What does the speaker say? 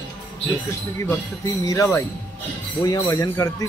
जो कृष्ण की भक्त थी मीराबाई, वो यहाँ भजन करती।